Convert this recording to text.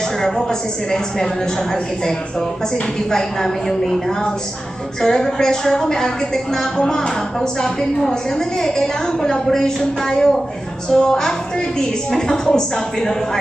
Ako kasi si Renz meron na siyang arkitekto. Kasi i-divide namin yung main house. So, pressure ako, may architect na ako, ma. Kausapin mo. Sandali, kailangan collaboration tayo. So, after this, may kakausapin ako.